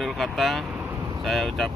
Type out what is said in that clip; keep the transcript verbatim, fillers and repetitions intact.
Kata saya ucapkan.